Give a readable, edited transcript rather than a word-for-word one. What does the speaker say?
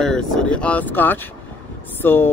So they all scotch. So.